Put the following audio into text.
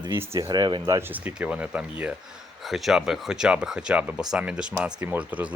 200 гривень, да, чи скільки вони там є. Хоча би, хоча би, хоча би, бо самі дешманські можуть.